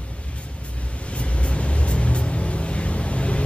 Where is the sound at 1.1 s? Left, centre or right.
Left.